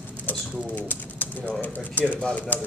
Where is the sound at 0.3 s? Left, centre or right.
Left.